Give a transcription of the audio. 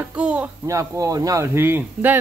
Ku. Nya ku, nya thi.